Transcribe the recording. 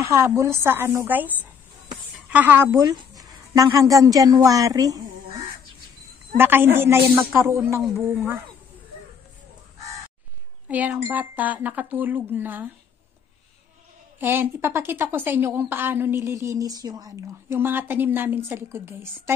Habol sa ano guys? Hahabol ng hanggang January. Baka hindi na yan magkaroon ng bunga. Ayan ang bata, nakatulog na. And ipapakita ko sa inyo kung paano nililinis yung ano, yung mga tanim namin sa likod guys.